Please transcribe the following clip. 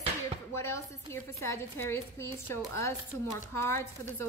What else is here for Sagittarius? Please show us two more cards for the zodiac.